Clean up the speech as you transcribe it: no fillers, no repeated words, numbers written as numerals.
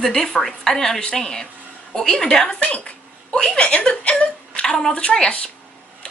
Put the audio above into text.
The difference? I didn't understand. Or even down the sink. Or even in the I don't know, the trash.